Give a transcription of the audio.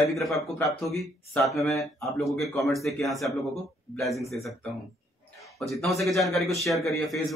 भी कृपा आपको प्राप्त होगी। साथ में मैं आप लोगों के कमेंट्स देख के यहाँ से आप लोगों को ब्लेसिंग्स दे सकता हूँ। और जितना हो सके जानकारी को शेयर करिए फेसबुक।